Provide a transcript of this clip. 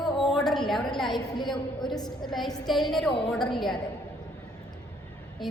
ഓർഡറില്ല അവരുടെ ലൈഫിൽ, ഒരു ലൈഫ് സ്റ്റൈലിനൊരു ഓർഡർ ഇല്ലാതെ.